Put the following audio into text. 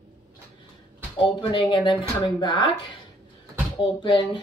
Opening and then coming back. Open.